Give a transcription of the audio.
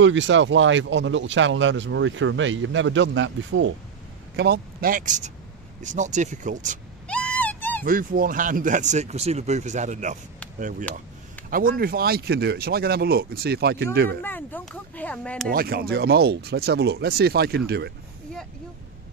Of yourself live on the little channel known as Marika and Me. You've never done that before. Come on, next. It's not difficult. Move one hand, that's it. Christina Booth has had enough. There we are. I wonder if I can do it. Shall I go and have a look and see if I can do it? Man, don't compare men. Well, I can't do it. I'm old. Let's have a look. Let's see if I can do it. Yeah, you.